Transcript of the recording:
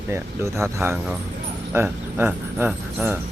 เนี่ยดูท่าทางเขาเออเออเออเออ